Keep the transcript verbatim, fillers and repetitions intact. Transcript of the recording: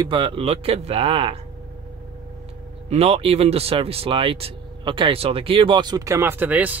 But look at that. Not even the service light. Okay, so the gearbox would come after this.